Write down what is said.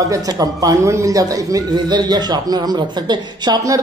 काफी अच्छा कंपार्टमेंट मिल जाता है। इसमें इरेजर या शार्पनर हम रख सकते हैं। शार्पनर।